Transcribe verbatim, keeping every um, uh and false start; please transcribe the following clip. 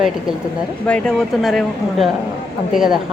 బయటికి వెళ్తున్నారు. బయట పోతున్నారేమో. ఇంకా అంతే కదా.